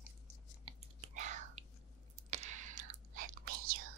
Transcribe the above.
Now, let me use.